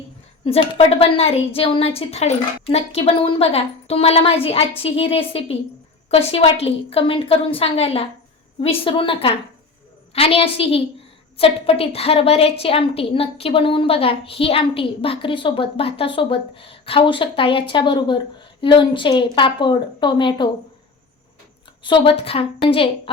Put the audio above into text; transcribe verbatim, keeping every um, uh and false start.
झटपट बनणारी जेवणाची थाळी नक्की बनवून बघा. तुम्हाला माझी आजची ही रेसिपी कशी वाटली कमेंट करून सांगायला विसरू नका. आणि अशी ही चटपटीत हरभऱ्याची आमटी नक्की बनवून बघा. ही आमटी भाकरीसोबत, भातासोबत खाऊ शकता. याच्याबरोबर लोणचे, पापड, टोमॅटो सोबत खा म्हणजे.